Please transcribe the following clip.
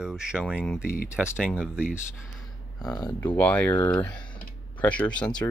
Showing the testing of these Dwyer pressure sensors.